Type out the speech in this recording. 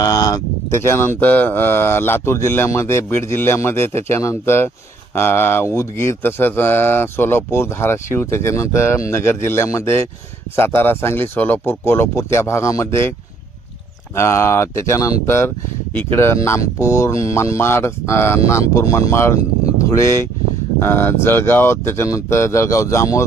त्याच्यानंतर लातूर जिल्ह्यामध्ये, बीड जिल्ह्यामध्ये, त्याच्यानंतर उदगीर, तसंच सोलापूर, धाराशिव, त्याच्यानंतर नगर जिल्ह्यामध्ये सातारा, सांगली, सोलापूर, कोल्हापूर त्या भागामध्ये, त्याच्यानंतर इकडं नामपूर, मनमाड, धुळे, जळगाव, त्याच्यानंतर जळगाव जामोद.